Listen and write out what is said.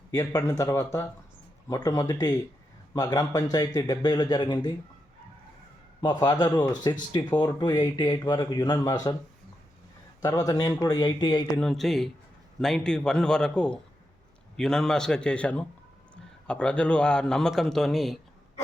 ఏర్పడిన తర్వాత మొట్టమొదటి మా గ్రామ పంచాయతీ 70లో జరిగింది. మా ఫాదరు 64 to 88 వరకు యూనియన్ మాస్టర్. తర్వాత నేను కూడా 88 నుంచి 91 వరకు యూనియన్ మాస్టర్గా చేశాను. ఆ ప్రజలు ఆ నమ్మకంతో.